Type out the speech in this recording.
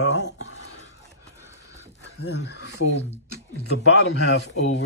Then fold the bottom half over.